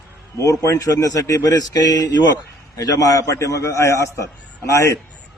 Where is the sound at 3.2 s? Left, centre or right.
Left.